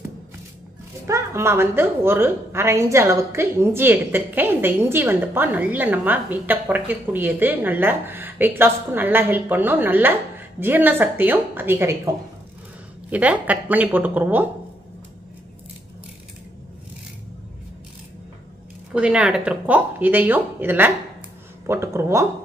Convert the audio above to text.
இப்போ அம்மா வந்து ஒரு அரை இன்ச்சு அளவுக்கு இஞ்சி எடுத்திருக்கேன். இந்த இஞ்சி வந்துப்பா நல்ல நம்ம வெயிட்டை குறைக்கக்கூடியது, நல்ல வெயிட் லாஸ்க்கும் நல்லா ஹெல்ப் பண்ணும், நல்ல ஜீரண சக்தியும் அதிகரிக்கும். இதை கட் பண்ணி போட்டுக்குருவோம். புதினா எடுத்திருக்கோம், இதையும் இதில் போட்டுக்குருவோம்.